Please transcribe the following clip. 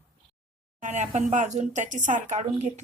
आणि आपण भाजून त्याची साल काढून घेतली.